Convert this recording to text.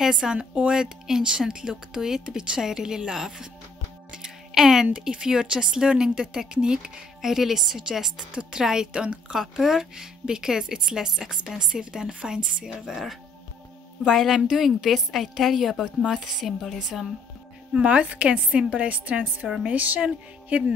Has an old ancient look to it, which I really love. And if you're just learning the technique, I really suggest to try it on copper because it's less expensive than fine silver. While I'm doing this, I tell you about moth symbolism. Moth can symbolize transformation, hidden